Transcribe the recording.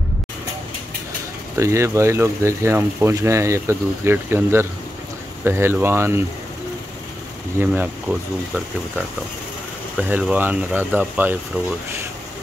तो ये भाई लोग देखें, हम पहुंच गए हैं यक्का दूध गेट के अंदर। पहलवान, ये मैं आपको जूम करके बताता हूँ, पहलवान राधा पाए फरोश।